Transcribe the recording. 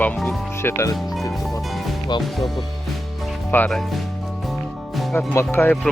बांबू शेताला दिसतील तुम्हाला. बांबूचा पण फार आहे. मक्का आहे.